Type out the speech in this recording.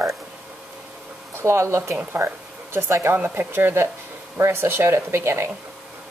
Claw-looking part, just like on the picture that Marissa showed at the beginning.